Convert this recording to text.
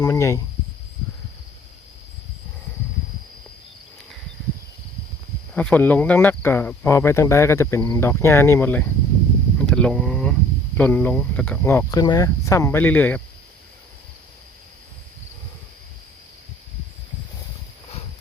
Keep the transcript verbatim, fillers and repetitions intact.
มันใหญ่ ถ้าฝนลงตั้งนักก็พอไปตั้งได้ก็จะเป็นดอกหญ้านี่หมดเลย มันจะลง หล่นลงแล้วก็งอกขึ้นมาซ้ำไปเรื่อยๆครับ